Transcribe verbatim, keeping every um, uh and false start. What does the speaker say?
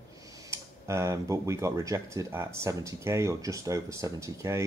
Um, but we got rejected at seventy K or just over seventy K.